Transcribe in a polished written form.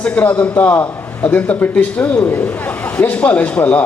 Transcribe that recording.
ಶಾಸಕರಾದಂಥ ಅದೆಂತ ಪೆಟ್ಟಿಷ್ಟು Yashpal.